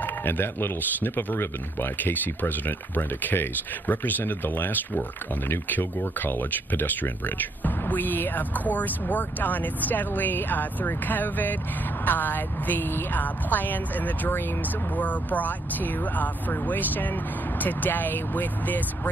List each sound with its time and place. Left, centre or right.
0.0 s a woman's voice: left